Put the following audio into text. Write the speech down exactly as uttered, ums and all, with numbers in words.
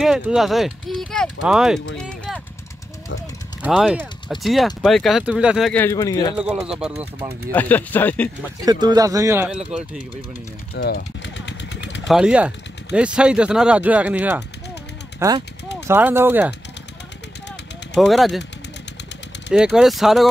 तू दस। ठीक है। हाँ ठीक है। हाँ अच्छी है भाई। कैसे तू भी दसना किहो जी बनी है? बिल्कुल जबरदस्त बन गई है। अच्छा जी, तू दस यार। बिल्कुल ठीक भाई बनी है। खा लिया? नहीं सही दसना, रज होया कि नहीं होया? हैं सारे दा हो गया, हो गया रज। एक बार सारे।